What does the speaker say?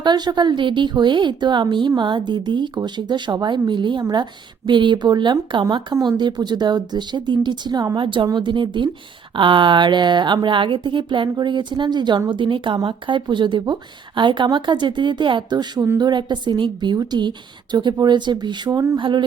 সকাল সকাল রেডি হয়ে তো আমি, মা, দিদি, কৌশিকদা সবাই মিলে আমরা বেরিয়ে পড়লাম কামাখ্যা মন্দির পুজো দেওয়ার উদ্দেশ্যে। দিনটি ছিল আমার জন্মদিনের দিন, আর আমরা আগে থেকে প্ল্যান করে গেছিলাম যে জন্মদিনে কামাখ্যায় পুজো দেব। আর কামাখ্যা যেতে যেতে এত সুন্দর একটা সিনিক বিউটি চোখে পড়েছে, ভীষণ ভালো।